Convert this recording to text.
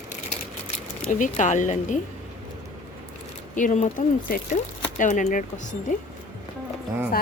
ఇవి కాళ్ళు అండి. ఈ మొత్తం సెట్ 1100కి వస్తుంది.